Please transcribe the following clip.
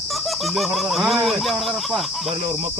ಇಲ್ಲೇ ಹೊಡೆದಾರ? ಇಲ್ಲೇ ಹೊಡೆದಾರಪ್ಪ. ಬರ್ಲಿ ಅವ್ರ ಮಕ್ಳು.